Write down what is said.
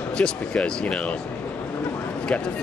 Just because, you know, you've got the